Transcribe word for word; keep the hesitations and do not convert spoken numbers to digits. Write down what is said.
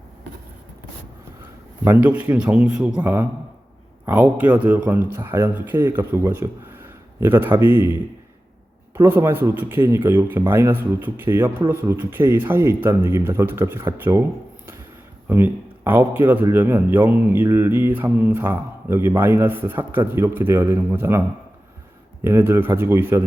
만족시킨 정수가 아홉 개가 들어간 자연수 k의 값을 구하시오. 얘가 답이 플러스 마이너스 루트 k니까 이렇게 마이너스 루트 k와 플러스 루트 k 사이에 있다는 얘기입니다. 절대값이 같죠. 그럼 아홉 개가 되려면 영, 일, 이, 삼, 사 여기 마이너스 사까지 이렇게 돼야 되는 거잖아. 얘네들을 가지고 있어야.